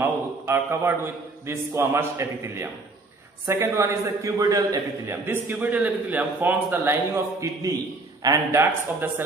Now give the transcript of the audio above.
Mouth are covered with this squamous epithelium. Second one is the cuboidal epithelium. This cuboidal epithelium forms the lining of kidney and ducts of the